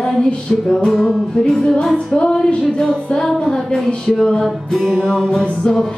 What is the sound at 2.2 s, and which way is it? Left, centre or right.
Music, centre.